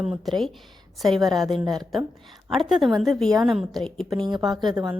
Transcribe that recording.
முத்திரை சரி வராதுன்ற அர்த்தம். அடுத்தது வந்து வியான முத்திரை. இப்போ நீங்கள் பார்க்குறது வந்து.